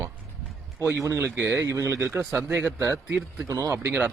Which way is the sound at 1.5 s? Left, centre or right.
Right.